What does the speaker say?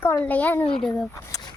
കൊള്ളയാണ് വീട്.